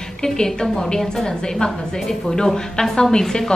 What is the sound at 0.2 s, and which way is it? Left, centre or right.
Speech, left.